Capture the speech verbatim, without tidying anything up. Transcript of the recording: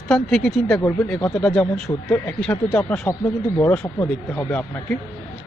স্থান থেকে চিন্তা করবেন, এ কথাটা যেমন সত্য, একই সাথে হচ্ছে আপনার স্বপ্ন কিন্তু বড় স্বপ্ন দেখতে হবে আপনাকে।